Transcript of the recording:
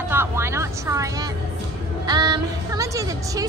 I thought, why not try it? I'm gonna do the two